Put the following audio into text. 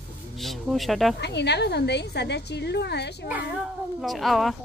Hu sawv daws. Chào.